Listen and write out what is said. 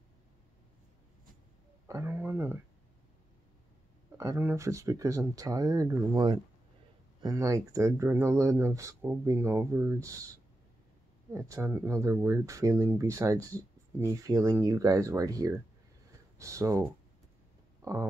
I don't wanna. I don't know if it's because I'm tired or what. And like the adrenaline of school being over, it's another weird feeling besides me feeling you guys right here. So,